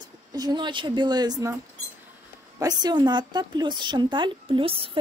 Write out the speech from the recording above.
Жіноча білизна. Пасіоната плюс Шанталь плюс.